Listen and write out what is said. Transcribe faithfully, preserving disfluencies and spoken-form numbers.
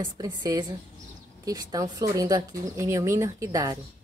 Princesas que estão florindo aqui em meu mini orquidário.